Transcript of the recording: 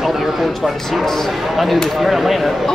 All the airports by the seats. I knew that if you're in Atlanta,